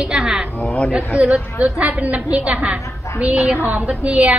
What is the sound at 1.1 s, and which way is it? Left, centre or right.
Speech, centre.